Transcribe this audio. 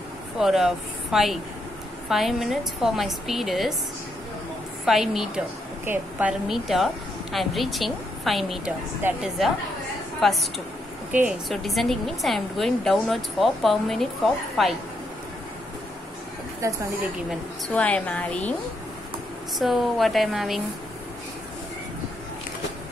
For 5 minutes for my speed is 5 meter. Okay, per meter I am reaching 5 meter. That is a first two. Okay, so descending means I am going downwards for per minute for 5. That's only the given. So I am having, so what I am having?